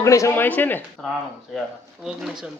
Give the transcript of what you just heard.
1900માં છે ને? 93 છે. 1900.